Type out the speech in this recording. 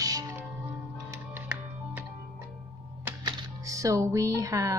So we have